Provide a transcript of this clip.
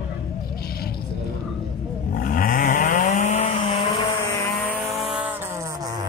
(no speech)